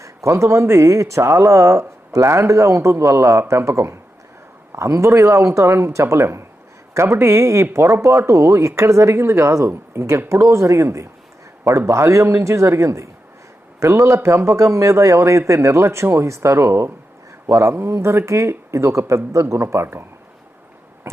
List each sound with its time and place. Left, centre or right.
0.0 s speech: right